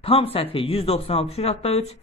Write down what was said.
Tam səthi 196 kök altda 3.